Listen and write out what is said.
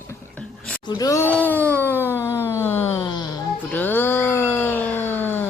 부릉 부릉.